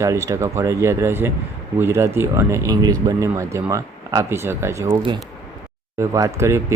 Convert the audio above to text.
40% ફરજિયાત રહેશે. ગુજરાતી અને ઇંગ્લિશ બંને માધ્યમમાં આપી શકાય છે. ઓકે, હવે વાત કરીએ.